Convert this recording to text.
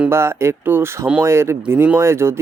বা একটু সময়ের বিনিময়ে যদি।